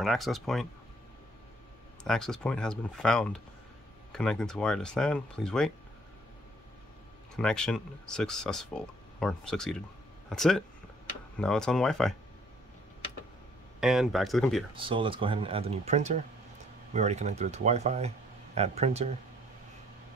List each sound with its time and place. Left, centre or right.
0.0 s speech: centre
2.0 s speech: centre
7.3 s speech: centre
13.7 s speech: centre
14.7 s speech: centre